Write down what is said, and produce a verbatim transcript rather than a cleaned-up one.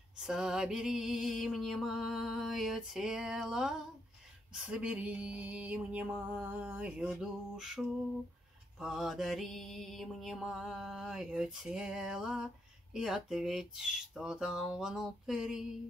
Собери мне мое тело, собери мне мою душу, подари мне мое тело и ответь, что там внутри.